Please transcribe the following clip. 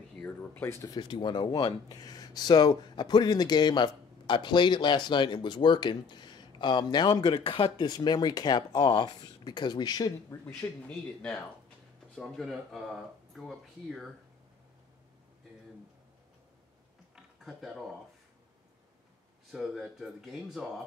Here to replace the 5101. So I put it in the game. I played it last night and it was working. Now I'm going to cut this memory cap off because we shouldn't need it now. So I'm going to go up here and cut that off so that the game's off.